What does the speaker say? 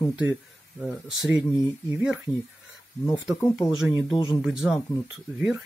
Средний и верхний, но в таком положении должен быть замкнут верхний.